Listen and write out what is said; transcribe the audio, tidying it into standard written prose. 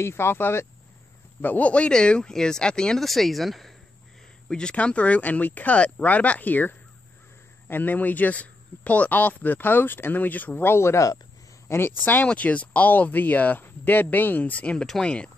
Leaf off of it. But what we do is at the end of the season, we just come through and we cut right about here, and then we just pull it off the post, and then we just roll it up. And it sandwiches all of the dead beans in between it.